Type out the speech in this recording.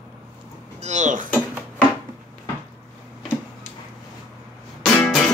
Ugh.